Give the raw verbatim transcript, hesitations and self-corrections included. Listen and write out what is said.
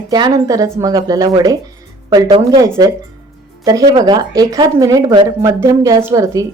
त्यानंतरच मग आपल्याला वडे पलटवून घ्यायचे आहेत. तर हे बघा, एखाद मिनिटभर मध्यम गॅसवरती.